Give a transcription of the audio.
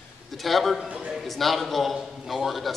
The tabard is not a goal nor a destination.